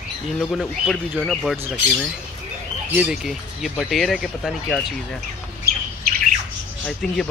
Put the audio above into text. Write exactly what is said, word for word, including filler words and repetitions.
इन लोगों ने ऊपर भी जो है ना बर्ड्स रखे हुए हैं। ये देखिए, ये बटेर है कि पता नहीं क्या चीज़ है, I think ये।